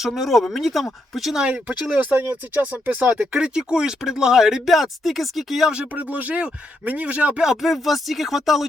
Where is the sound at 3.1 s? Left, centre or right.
Centre.